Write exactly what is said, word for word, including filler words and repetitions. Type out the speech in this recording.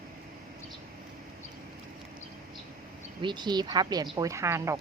วิธีพับเหรียญโปรยทานดอก